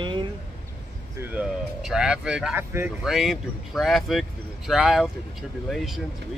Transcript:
Through the traffic, through the rain, through the traffic, through the trial, through the tribulation, through